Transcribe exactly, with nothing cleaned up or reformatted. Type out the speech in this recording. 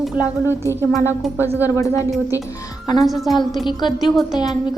भूक लागली होती की मला खूपच गडबड झाली होती आणि असं झालं होतं की कधी होतं आहे आणि मी.